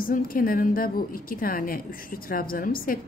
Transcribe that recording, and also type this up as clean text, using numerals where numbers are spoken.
Kenarında bu iki tane üçlü trabzanımız hep.